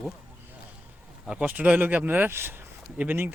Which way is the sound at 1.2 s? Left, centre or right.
Centre.